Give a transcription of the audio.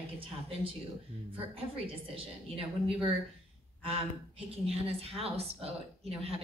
I could tap into for every decision. You know, when we were picking Hannah's houseboat, you know, having